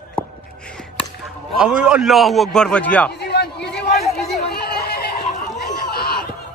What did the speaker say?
अब अल्लाह अकबर बच गया।